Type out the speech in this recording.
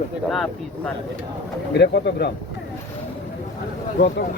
না, পিস। এটা কত গ্রাম? কত?